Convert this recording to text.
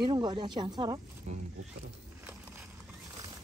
이런 거 아직 안 살아? 못 살아.